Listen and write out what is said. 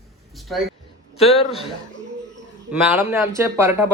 Strike. तर मॅडमने आमचे पराठा.